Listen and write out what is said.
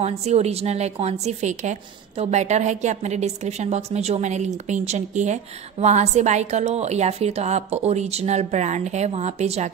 कौन सी ओरिजिनल है कौन सी फेक है। तो बेटर है कि आप मेरे डिस्क्रिप्शन बॉक्स में जो मैंने लिंक मेंशन की है वहाँ से बाई कर लो, या फिर तो आप ओरिजिनल ब्रांड है वहाँ पे जाके।